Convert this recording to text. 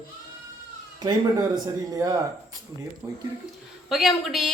Climate வேறு சரியில்லையா, அப்படியே போய்க்கிருக்கு. ஓகே அம்முக்குட்டி.